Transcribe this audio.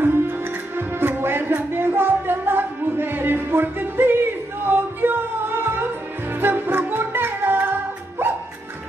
Tú eres amigo de las mujeres porque te hizo Dios de pregonera.